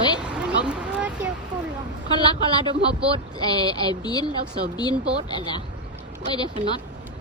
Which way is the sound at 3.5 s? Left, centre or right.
Centre.